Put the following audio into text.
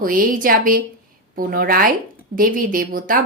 হয়েই যাবে, পুনরায় দেবী দেবতা।